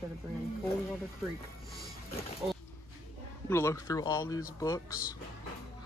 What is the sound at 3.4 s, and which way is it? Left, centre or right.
Speech, centre.